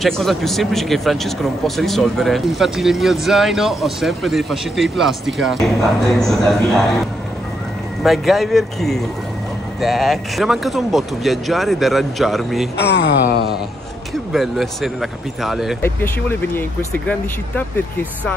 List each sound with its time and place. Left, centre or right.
0.0 s a man's voice: centre
12.7 s speech: left
14.3 s a man's voice: centre